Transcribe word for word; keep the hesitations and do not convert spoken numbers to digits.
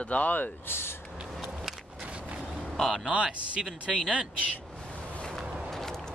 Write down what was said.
Those. Oh, nice, seventeen inch.